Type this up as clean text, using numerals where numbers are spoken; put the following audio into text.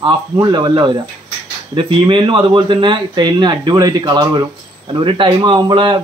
Half moon ലെവലിലാണ് വരിക. ഇത് ഫീമെയിലിനും അതുപോലെ തന്നെ ടൈലിന് അടിപൊളിയായിട്ട് കളർ വരും. കാരണം ഒരു ടൈം ആകുമ്പോഴേ.